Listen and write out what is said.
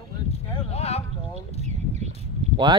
Quá.